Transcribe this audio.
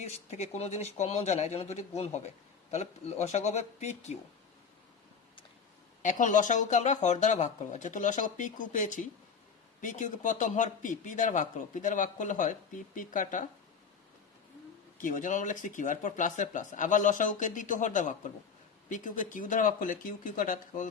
থেকে কোনো জিনিস কমন যায় না, এই জন্য দুটি গুণ হবে। তাহলে লসাগু হবে পি কিউ। এখন লসাগুকে আমরা হর দ্বারা ভাগ করবো। যেহেতু লসাগু পি কিউ পেয়েছি, পি কিউকে প্রথম হর পি, পি দ্বারা ভাগ করবো। পি দ্বারা ভাগ করলে হয় পি পি কাটা কিউ, ওই জন্য আমরা লিখছি কিউ, এরপর প্লাসের প্লাস। আবার লসাগুকে দ্বিতীয় হর দ্বারা ভাগ করবো। পি কিউকে কিউ দ্বারা ভাগ করলে কিউ কিউ কাটা।